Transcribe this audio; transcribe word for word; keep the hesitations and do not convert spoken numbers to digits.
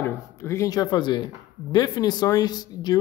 O que a gente vai fazer? Definições de